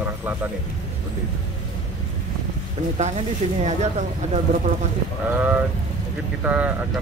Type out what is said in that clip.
Tangerang Selatan ini, seperti itu. Penyitaannya di sini aja atau ada berapa lokasi? Mungkin kita akan